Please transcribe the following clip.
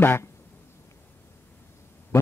Đạt.